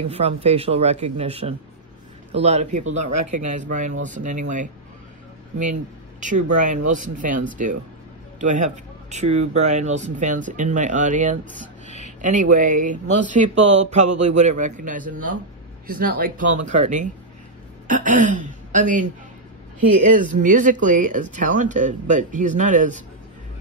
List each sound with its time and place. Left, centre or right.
0.1 s speech: right
6.4 s speech: right